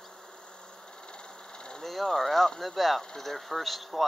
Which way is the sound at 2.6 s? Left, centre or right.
Centre.